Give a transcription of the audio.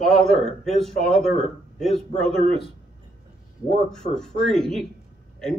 Father, his father, his brothers worked for free and